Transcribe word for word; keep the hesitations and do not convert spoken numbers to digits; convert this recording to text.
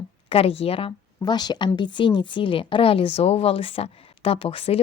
кар'єра, ваші амбіційні цілі реалізовувалися та посилювалися.